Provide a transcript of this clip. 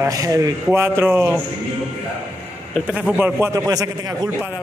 El 4, el PC Fútbol 4 puede ser que tenga culpa de